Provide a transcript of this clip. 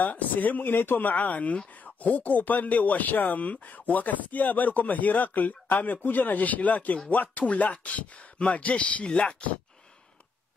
Sehemu inaitwa Maan huko upande wa Sham, wakasikia habari kwamba Hirakl amekuja na jeshi lake, watu laki, majeshi laki.